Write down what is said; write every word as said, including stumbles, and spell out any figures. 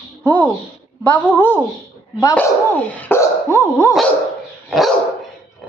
হু বাবু, হু বাবু, হু হু হু।